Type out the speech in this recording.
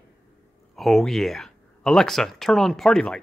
Oh yeah. Alexa, turn on party lights.